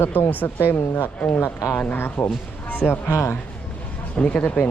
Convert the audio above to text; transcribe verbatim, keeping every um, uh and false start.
ตรงสเต็มหลักองหลักอานนะครับผมเสื้อผ้า อันนี้ก็จะเป็น